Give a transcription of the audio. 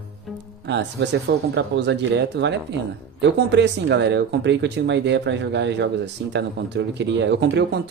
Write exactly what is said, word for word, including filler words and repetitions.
Ah, se você for comprar pra usar direto, vale a pena. Eu comprei assim, galera. Eu comprei que eu tinha uma ideia pra jogar jogos assim, tá no controle. Eu queria... Eu comprei o controle.